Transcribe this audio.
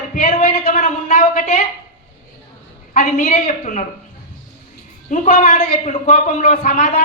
పేరు పోయినాక మనం ఉన్నా ఒకటే, అది మీరే చెప్తున్నారు. ఇంకో మాట చెప్పిండు, కోపంలో సమాధానం.